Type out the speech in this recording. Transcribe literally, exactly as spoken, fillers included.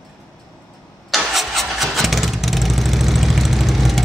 (no speech)